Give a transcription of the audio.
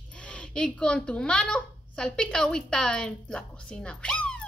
Y con tu mano salpica agüita en la cocina.